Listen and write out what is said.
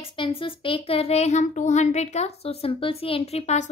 Expenses पे कर रहे हैं हम 200 का, सो सिंपल सी एंट्री पास।